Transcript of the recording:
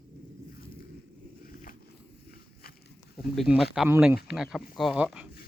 ผมดึงมากำหนึ่งนะครับ ก็